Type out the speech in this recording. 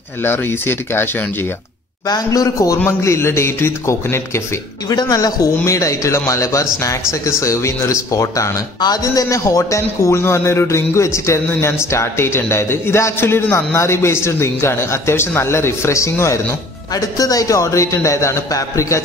എല്ലാവരും ഈസി ആയിട്ട് cash earn ചെയ്യുക. Bangalore കോർമംഗലയിലുള്ള date with coconut cafe. ഇവിടെ നല്ല ഹോം മെയ്ഡ് ആയിട്ടുള്ള മലബാർ സ്നാക്സ് ഒക്കെ സെർവ് ചെയ്യുന്ന ഒരു സ്പോട്ടാണ്. ആദ്യം തന്നെ hot and cool എന്ന് പറഞ്ഞൊരു ഡ്രിങ്ക് വെച്ചിട്ടായിരുന്നു ഞാൻ സ്റ്റാർട്ട് ചെയ്തിട്ടുണ്ടായത്. ഇത് ആക്ച്വലി ഒരു നന്നാറി ബേസ്ഡ് ഡ്രിങ്ക് ആണ്. അത്യാവശ്യം നല്ല റിഫ്രഷിങ്ങും ആയിരുന്നു. അടുത്തതായിട്ട് ഓർഡർ ചെയ്തിട്ടുണ്ടായതാണ് പാപ്രിക്ക.